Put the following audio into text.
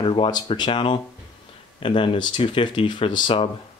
watts per channel, and then it's 250 for the sub.